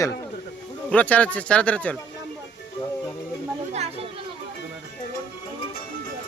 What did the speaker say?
চল, পুরো চারা চারা চল।